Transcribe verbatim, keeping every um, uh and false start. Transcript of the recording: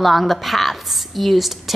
Along the paths used to